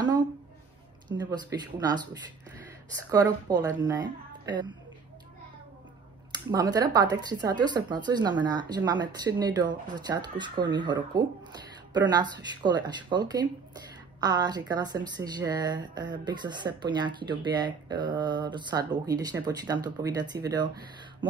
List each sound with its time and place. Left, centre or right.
1.0 s a woman's voice: centre
3.1 s a woman's voice: centre
6.5 s a woman's voice: centre